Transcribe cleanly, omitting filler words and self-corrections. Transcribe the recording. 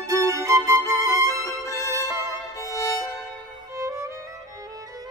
(no speech)